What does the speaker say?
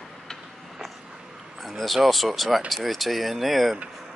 And there's all sorts of activity in here.